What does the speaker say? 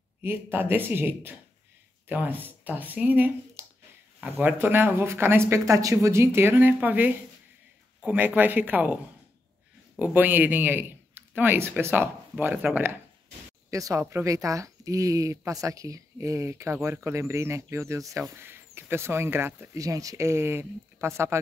E tá desse jeito. Então, tá assim, né? Agora vou ficar na expectativa o dia inteiro, né? Pra ver como é que vai ficar o banheirinho aí. Então é isso, pessoal. Bora trabalhar. Pessoal, aproveitar e passar aqui, que agora que eu lembrei, né? Meu Deus do céu, que pessoa ingrata. Gente, passar pra